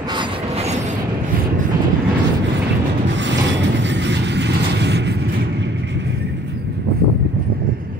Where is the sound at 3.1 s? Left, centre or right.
Right.